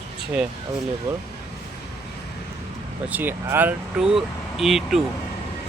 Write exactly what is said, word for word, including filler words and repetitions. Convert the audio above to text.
છે અવેલેબલ. પછી R two E two.